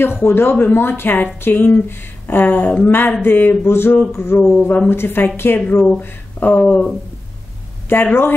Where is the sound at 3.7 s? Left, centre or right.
Left.